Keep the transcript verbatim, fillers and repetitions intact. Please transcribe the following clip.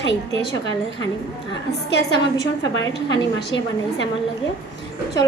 খাইতে সকালের খানি। আজকে আছে আমার ভীষণ ফেভারিট খানি, মাসিয়ে বানাইছে আমার লাগে। চলো।